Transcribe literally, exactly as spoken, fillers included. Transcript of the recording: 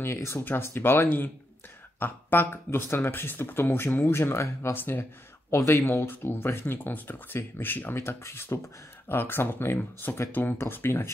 I součástí balení. A pak dostaneme přístup k tomu, že můžeme vlastně odejmout tu vrchní konstrukci myši a mít tak přístup k samotným soketům pro spínače.